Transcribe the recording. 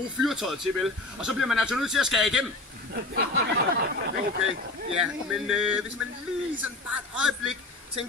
Fyrtøjet til, vel? Og så bliver man altså nødt til at skære igennem. Okay, ja, men hvis man lige sådan bare et øjeblik tænker.